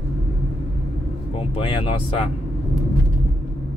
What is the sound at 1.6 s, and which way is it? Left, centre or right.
Speech, left.